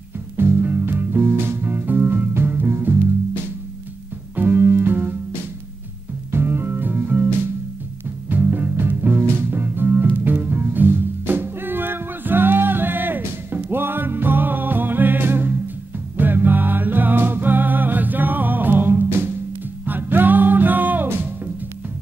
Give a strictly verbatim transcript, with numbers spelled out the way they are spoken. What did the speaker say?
It was early one morning when my lover was gone. I don't know.